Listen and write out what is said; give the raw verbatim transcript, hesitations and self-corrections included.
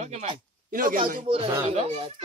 You know, get.